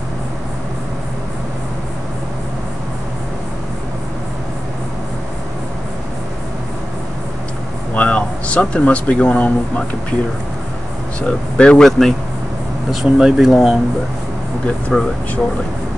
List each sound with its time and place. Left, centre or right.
7.9 s speech: left
11.1 s speech: centre
11.8 s speech: centre
14.9 s speech: centre